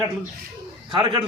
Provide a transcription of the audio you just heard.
కార్యకర్తలు.